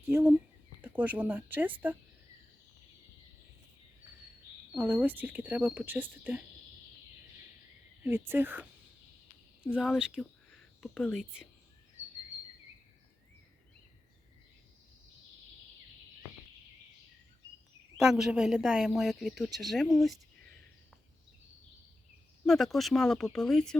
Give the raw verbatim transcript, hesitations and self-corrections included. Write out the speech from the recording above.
Тілом. Також вона чиста, але ось тільки треба почистити від цих залишків попелиці. Так вже виглядає моя квітуча жимолость. Вона також мала попелицю.